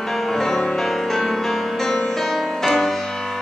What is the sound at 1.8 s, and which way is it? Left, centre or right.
Music, left.